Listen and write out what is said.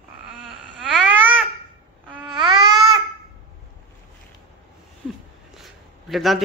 बेटा दांत।